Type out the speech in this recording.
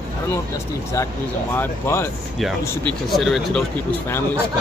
I don't know if that's the exact reason why, but you should be considerate to those people's families.